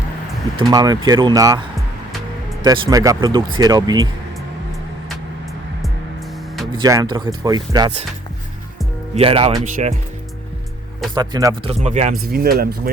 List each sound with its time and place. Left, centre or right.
0.6 s speech: centre
2.6 s speech: centre
6.7 s speech: centre
9.1 s speech: right
11.1 s speech: centre
11.7 s speech: right
12.3 s speech: right